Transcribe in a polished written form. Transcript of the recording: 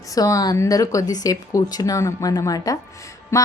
So అందరూ కొద్దిసేపు కూర్చున్నాం అన్నమాట. మా.